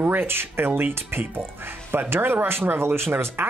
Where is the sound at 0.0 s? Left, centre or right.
Right.